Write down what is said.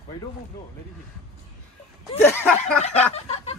But you don't move, no. Let it hit.